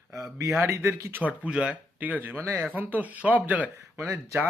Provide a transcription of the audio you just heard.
বিহারিদের কি ছট পূজা হয়, ঠিক আছে? মানে এখন তো সব জায়গায়, মানে যা।